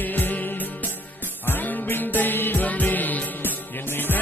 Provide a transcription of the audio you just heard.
அன்பின் தெய்வமே என்னை.